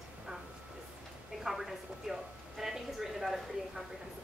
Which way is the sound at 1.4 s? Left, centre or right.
Centre.